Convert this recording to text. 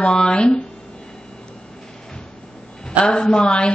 Line of my